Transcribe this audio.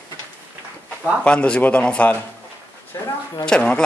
Quando si potevano fare? C'erano.